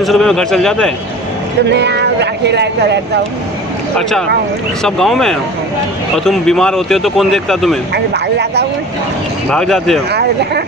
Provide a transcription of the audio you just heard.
300 रुपये में घर चल जाता है? तो मैं यहाँ अकेला तो रहता हूँ। अच्छा, सब गांव में है? और तुम बीमार होते हो तो कौन देखता तुम्हें? अरे भाग जाता हूँ। भाग जाते हो?